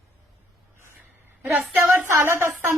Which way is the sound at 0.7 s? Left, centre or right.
Right.